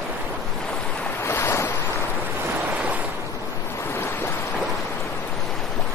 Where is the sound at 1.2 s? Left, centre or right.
Left.